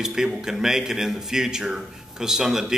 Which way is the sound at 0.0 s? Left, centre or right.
Centre.